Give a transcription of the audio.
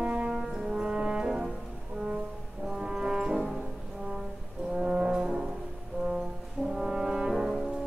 (no speech)